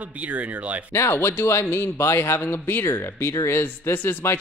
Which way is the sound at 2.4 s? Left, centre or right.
Left.